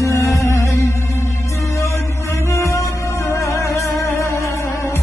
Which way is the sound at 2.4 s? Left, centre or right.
Left.